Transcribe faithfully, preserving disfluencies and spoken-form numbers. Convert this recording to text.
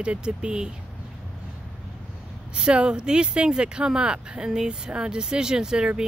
To be. So these things that come up and these uh, decisions that are being